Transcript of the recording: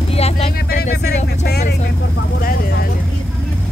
Y ya están bendecidos. Espérenme, por favor. Dale, dale.